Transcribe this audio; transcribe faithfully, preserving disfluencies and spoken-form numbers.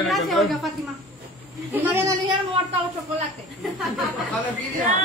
Gracias, Olga Fátima. Si no viene ligero, me voy a hartar los chocolates.